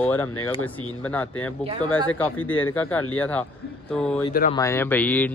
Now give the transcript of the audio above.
और हमने कहा कोई सीन बनाते हैं। बुक तो वैसे काफ़ी देर का कर लिया था। तो इधर हम आए हैं भाई।